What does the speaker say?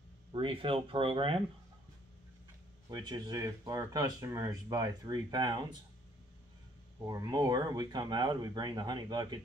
Refill program, which is if our customers buy 3 pounds or more, we come out, we bring the honey bucket.